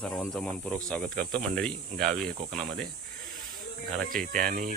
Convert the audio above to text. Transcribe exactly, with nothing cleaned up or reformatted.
सर्वांचं मनपूर्वक स्वागत करतो. मंडळी, गावी आहे कोकणामध्ये, घराच्या इथे आणि.